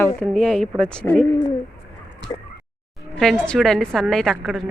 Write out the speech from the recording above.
అవుతుంది, ఇప్పుడు వచ్చింది. ఫ్రెండ్స్ చూడండి, సన్ అయితే అక్కడ.